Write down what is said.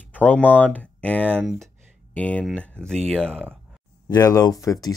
Pro Mod and in the yellow 50